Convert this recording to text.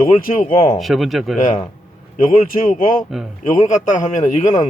요걸 지우고 세 번째 거예요. 예. 요걸 지우고 요걸 갖다가 하면은 이거는.